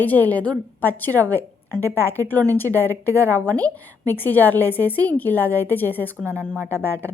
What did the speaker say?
చేయలేదు, పచ్చి రవ్వే, అంటే ప్యాకెట్లో నుంచి డైరెక్ట్గా రవ్వని మిక్సీ జార్లో వేసేసి ఇంక ఇలాగైతే చేసేసుకున్నాను అనమాట బ్యాటర్.